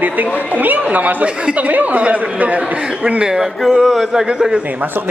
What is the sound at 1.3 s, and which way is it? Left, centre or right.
Speech, right.